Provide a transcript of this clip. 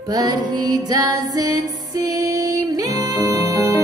But he doesn't see me.